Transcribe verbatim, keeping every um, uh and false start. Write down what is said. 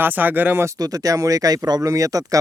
घास हा गरम असतो, तर त्यामुळे काही प्रॉब्लेम येतात का?